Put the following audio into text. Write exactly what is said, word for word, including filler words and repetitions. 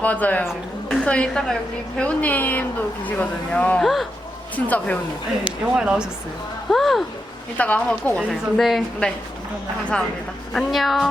맞아요. 저희 이따가 여기 배우님도 계시거든요. 진짜 배우님. 네, 영화에 나오셨어요. 이따가 한번 꼭 오세요. 네. 네. 감사합니다. 안녕.